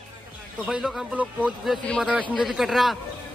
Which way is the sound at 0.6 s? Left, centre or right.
Centre.